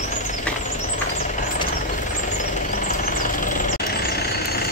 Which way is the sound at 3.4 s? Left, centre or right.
Left.